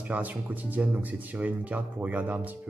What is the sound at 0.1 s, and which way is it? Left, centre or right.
Speech, right.